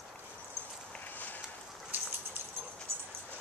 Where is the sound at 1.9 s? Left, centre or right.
Right.